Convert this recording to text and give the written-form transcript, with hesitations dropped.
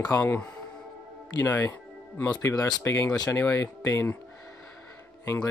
Kong, you know, most people there speak English anyway, being English.